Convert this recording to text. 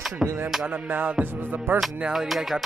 Really, I'm gonna melt. This was the personality I got.